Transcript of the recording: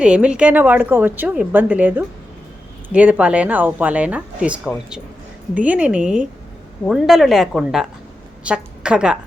ఏ milk అయినా వాడుకోవచ్చు, ఇబ్బంది లేదు. గేదె పాలైనా ఆవు పాలైనా తీసుకోవచ్చు. దీనిని ఉండలు లేకుండా చక్కగా.